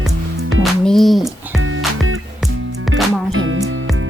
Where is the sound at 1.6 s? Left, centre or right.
Right.